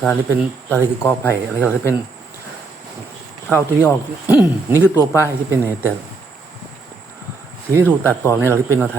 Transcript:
ทางที่เป็นตอนนี้คือกอไผ่อะไรก็ที่เป็น ถ้าเอาตัวนี้ออก นี่คือตัวป้ายที่เป็นไหนแต่ สิ่งที่ถูกตัดต่อในหลักที่เป็นแนวทาง